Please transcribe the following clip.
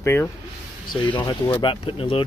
Spare, so you don't have to worry about putting a little